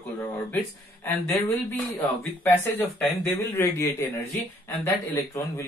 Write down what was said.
Orbits, and there will be with passage of time they will radiate energy, and that electron will